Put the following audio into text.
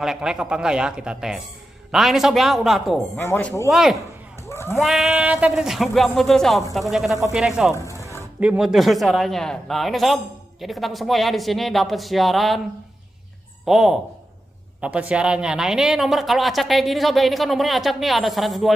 Ngelek-ngelek apa enggak ya, kita tes. Nah ini sob ya, udah tuh memori 10. Woi, mantap ini sob, gak mutul sob, takutnya kena copyright sob. Di mute dulu suaranya. Nah ini sob, jadi ketangkep semua ya di sini dapat siaran. Oh, dapat siarannya. Nah ini nomor kalau acak kayak gini sob ya, ini kan nomornya acak nih, ada 125.